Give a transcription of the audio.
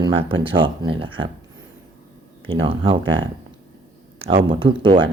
มักเพิ่นชอบนี่แหละครับ พี่น้องเฮาก็เอาหมดทุกตัว